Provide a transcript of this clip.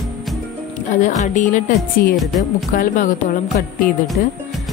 അത് അടിയിൽ ടച്ച് ചെയ്യരുത്, മുക്കാൽ ഭാഗത്തോളം കട്ട് ചെയ്തിട്ട്.